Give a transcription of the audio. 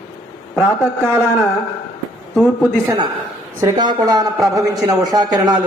ప్రాతకాలాన తూర్పు దిశన శ్రీకాకుళాన ప్రభవించిన ఉషాకిరణాలు.